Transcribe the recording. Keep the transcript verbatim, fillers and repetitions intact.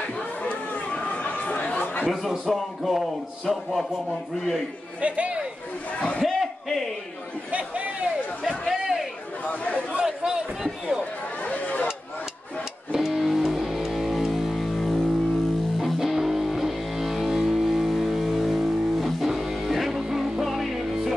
This is a song called Cell Block one one three eight. Hey, hey! Hey, hey! Hey, hey! Hey! What a call. April Fool party in the